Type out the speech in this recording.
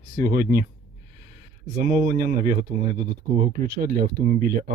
Сьогодні замовлення на виготовлення додаткового ключа для автомобіля.